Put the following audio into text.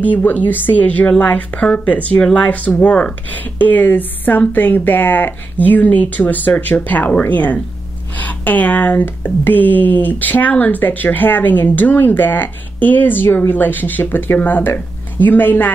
What you see as your life purpose, your life's work, is something that you need to assert your power in. And the challenge that you're having in doing that is your relationship with your mother. You may not